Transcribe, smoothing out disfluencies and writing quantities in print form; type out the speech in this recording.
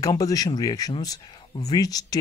Decomposition reactions which